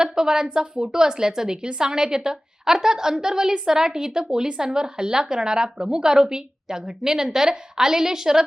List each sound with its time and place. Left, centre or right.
0.0 s a woman's voice: centre